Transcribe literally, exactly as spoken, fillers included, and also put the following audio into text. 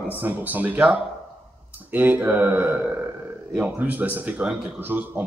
pour cent des cas. Et, euh, et en plus, bah, ça fait quand même quelque chose en